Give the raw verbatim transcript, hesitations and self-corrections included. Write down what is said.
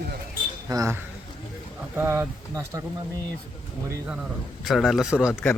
हां. आता नाश्ता करून आम्ही वरी जाणार आहोत. चढायला सुरुवात करणार.